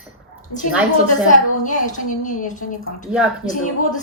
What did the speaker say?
Dzisiaj nie było Trzymajcie się. deseru, nie, jeszcze nie kończę. Dzisiaj nie Jak nie było? było.